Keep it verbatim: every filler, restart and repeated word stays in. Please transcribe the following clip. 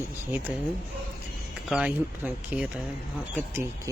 இது காயின்ற கீரை, அகத்தி.